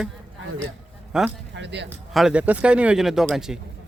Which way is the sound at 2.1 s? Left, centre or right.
Centre.